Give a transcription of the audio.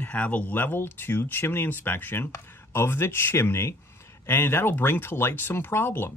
Have a level 2 chimney inspection of the chimney, and that'll bring to light some problems.